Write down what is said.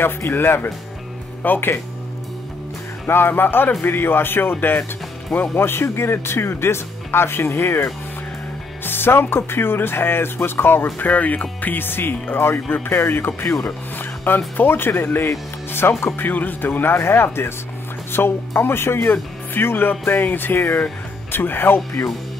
F11. Okay. Now in my other video I showed that once you get into this option here, some computers has what's called repair your PC or repair your computer. Unfortunately, some computers do not have this. So I'm gonna show you a few little things here to help you.